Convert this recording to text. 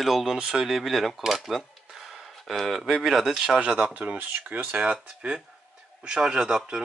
Olduğunu söyleyebilirim kulaklığın. Ve bir adet şarj adaptörümüz çıkıyor. Seyahat tipi. Bu şarj adaptörümüz.